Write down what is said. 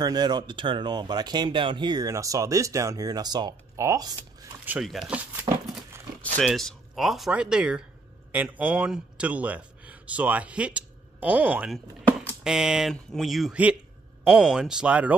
Turn that on to turn it on. But I came down here and I saw this down here and I saw off. I'll show you guys. It says off right there and on to the left. So I hit on, and when you hit on, slide it